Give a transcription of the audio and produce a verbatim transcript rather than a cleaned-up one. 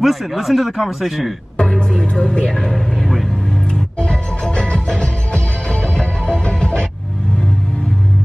Listen, listen to the conversation. Going to Utopia. Wait.